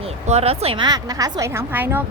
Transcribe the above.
นี่ตัวรถสวยมากนะคะ สวยทั้งภายนอก